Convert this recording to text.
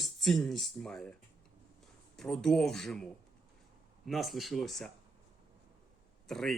Цінність має. Продовжимо. Нас лишилося три.